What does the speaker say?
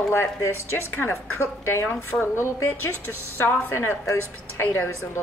Let this just kind of cook down for a little bit, just to soften up those potatoes a little.